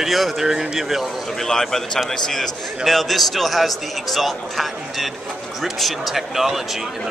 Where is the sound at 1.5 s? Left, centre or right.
Centre.